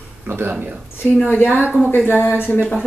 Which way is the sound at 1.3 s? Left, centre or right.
Left.